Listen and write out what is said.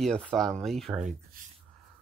Yes, on Leaf, right?